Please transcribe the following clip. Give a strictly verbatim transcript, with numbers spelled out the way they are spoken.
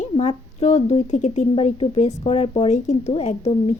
মাত্র দুই থেকে তিনবার একটু প্রেস করার পরেই কিন্তু একদম মিহি।